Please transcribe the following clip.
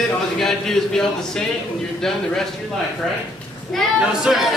All you gotta do is be able to say it and you're done the rest of your life, right? No, sir.